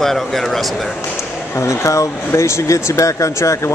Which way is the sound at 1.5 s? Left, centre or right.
Left.